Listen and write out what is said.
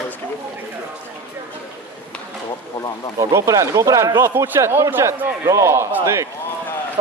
Håll andan. Bra, gå på den, gå på den. Bra, fortsätt, fortsätt. Bra, snyggt.